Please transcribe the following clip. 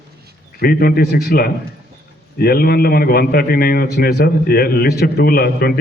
326లో L1లో మనకు 139 వచ్చినాయి sir. List 2లో 20.